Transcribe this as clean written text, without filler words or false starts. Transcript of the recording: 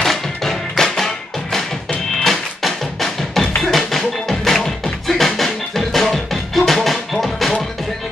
Take me to the top.